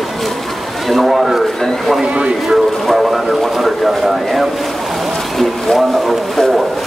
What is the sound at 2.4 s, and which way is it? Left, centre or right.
Speech, centre.